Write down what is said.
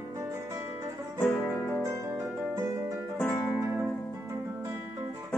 (no speech)